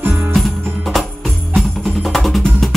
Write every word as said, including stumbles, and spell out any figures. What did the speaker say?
(no speech)